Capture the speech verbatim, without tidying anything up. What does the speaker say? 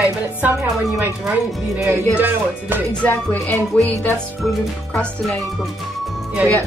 But it's somehow when you make your own video, you don't know what to do. Exactly, and we that's we've been procrastinating for Yeah. We